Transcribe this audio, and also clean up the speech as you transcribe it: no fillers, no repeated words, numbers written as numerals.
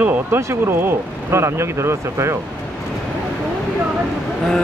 어떤 식으로 그런 압력이 들어갔을까요?